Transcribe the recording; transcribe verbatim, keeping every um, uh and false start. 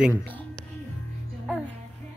Ding.